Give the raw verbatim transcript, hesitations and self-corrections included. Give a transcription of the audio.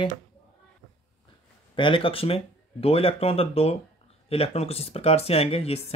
पहले कक्ष में दो इलेक्ट्रॉन तो दो इलेक्ट्रॉन कुछ इस प्रकार से आएंगे, ये।